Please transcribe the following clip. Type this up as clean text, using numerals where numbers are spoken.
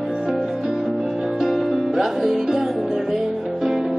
Roughly down the rain.